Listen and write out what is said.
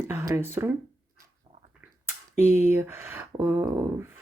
Агресором. І